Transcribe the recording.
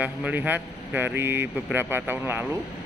Melihat dari beberapa tahun lalu.